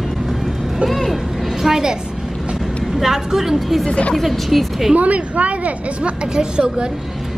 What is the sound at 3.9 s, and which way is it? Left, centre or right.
Speech, left.